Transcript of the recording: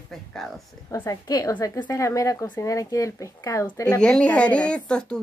Pescado, sí. O sea que usted es la mera cocinera aquí del pescado. Usted es la Y bien ligerito.